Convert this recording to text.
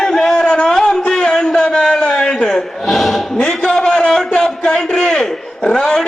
Mera Naam the Underman Nicobar out of country rowdy.